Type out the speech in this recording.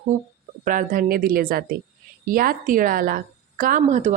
खूप प्राधान्य दिले जाते. या तिळाला का महत्त्व?